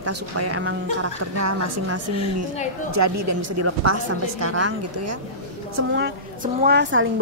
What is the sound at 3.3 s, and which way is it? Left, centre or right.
A woman's voice, right.